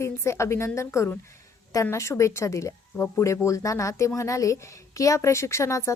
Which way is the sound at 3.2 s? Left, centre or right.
Left.